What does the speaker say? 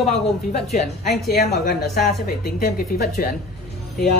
Bao gồm phí vận chuyển. Anh chị em ở gần ở xa sẽ phải tính thêm cái phí vận chuyển. Thì